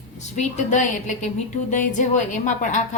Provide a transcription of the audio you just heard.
Sweet દહીં એટલે કે મીઠું દહીં જે હોય એમાં પણ આ.